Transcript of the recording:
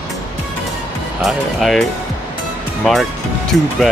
I marked two